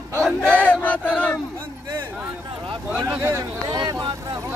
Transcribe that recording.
Vande Mataram.